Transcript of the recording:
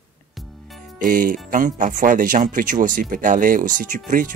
Et quand parfois les gens prient, tu vas aussi peut-être aller aussi, tu pries, tu